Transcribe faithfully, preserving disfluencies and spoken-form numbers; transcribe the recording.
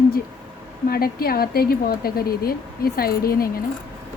Inch മടക്കി അകത്തേക്ക് പോകത്തക്ക രീതിയിൽ ഈ സൈഡിൽ നിന്ന് ഇങ്ങനെ.